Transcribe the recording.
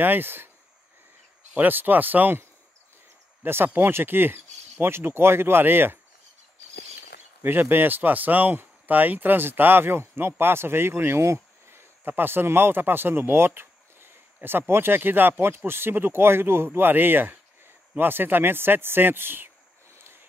Olha a situação dessa ponte aqui, ponte do Córrego do Areia. Veja bem a situação, tá intransitável, não passa veículo nenhum, tá passando mal, tá passando moto. Essa ponte é aqui da ponte por cima do Córrego do Areia, no assentamento 700.